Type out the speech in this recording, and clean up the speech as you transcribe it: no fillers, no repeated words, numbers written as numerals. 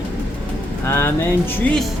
Amen cheese.